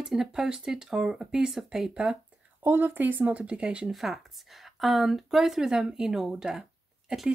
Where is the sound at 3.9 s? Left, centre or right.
Centre.